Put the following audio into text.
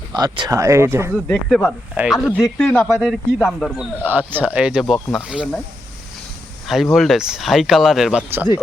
আচ্ছা, এই যে দর্শক যদি দেখতে পারে, আর যদি দেখতেই না পায় তাহলে কি দাম দর বলবেন? আচ্ছা, এই যে বকনা, বুঝলেন নাই? High voltage high কালারের বাচ্চা। জি।